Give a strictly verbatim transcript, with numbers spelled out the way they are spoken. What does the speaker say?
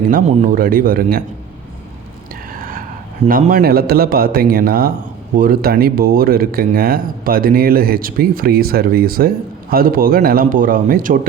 முந்நூறு அடி வருங்க. நம்ம நிலத்தில் பார்த்தீங்கன்னா ஒரு தனி போர் இருக்குங்க. பதினேழு HP free service. அது போக நிலம் பூராவுமே சொட்டு.